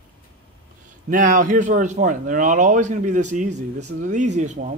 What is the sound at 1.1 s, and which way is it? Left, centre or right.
Speech, right.